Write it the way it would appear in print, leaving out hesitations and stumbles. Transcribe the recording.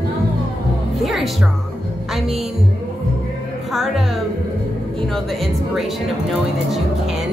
Very strong. I mean, part of, you know, the inspiration of knowing that you can